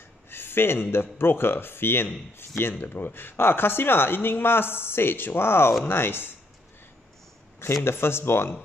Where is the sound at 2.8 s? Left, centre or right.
Left.